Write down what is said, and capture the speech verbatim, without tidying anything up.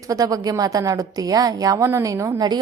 ಬಗ್ಗೆ ಮಾತನಾಡುತ್ತೀಯಾ? ಯಾವನೋ ನೀನು? ನಡಿಯೋ.